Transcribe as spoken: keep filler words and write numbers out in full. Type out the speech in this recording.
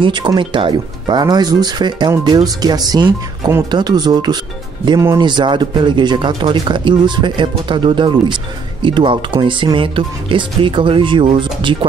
Seguinte comentário: para nós, Lúcifer é um deus que, assim como tantos outros, demonizado pela Igreja Católica, e Lúcifer é portador da luz e do autoconhecimento, explica o religioso de.